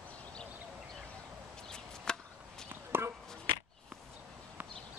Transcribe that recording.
Nope.